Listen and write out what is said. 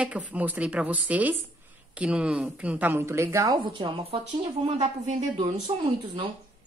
Que eu mostrei pra vocês, que não tá muito legal. Vou tirar uma fotinha, vou mandar pro vendedor. Não são muitos, não.